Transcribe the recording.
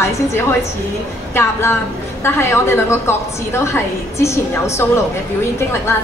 先至開始夾啦。但係我哋兩個各自都係之前有 solo 嘅表演經歷啦。